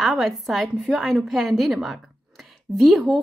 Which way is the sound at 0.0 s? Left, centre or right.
Centre.